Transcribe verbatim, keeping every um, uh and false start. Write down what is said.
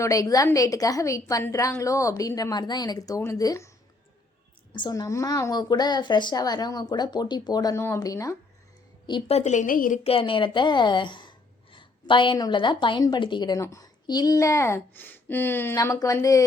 Exam டேட்டுக்காக wait பண்ணுறாங்களோ அப்படின்ற மாதிரி தான் எனக்கு தோணுது. ஸோ நம்ம அவங்க கூட ஃப்ரெஷ்ஷாக வர்றவங்க கூட போட்டி போடணும் அப்படின்னா இப்போத்துலேருந்தே இருக்க நேரத்தை பயனுள்ளதாக பயன்படுத்திக்கிடணும். இல்லை நமக்கு வந்து.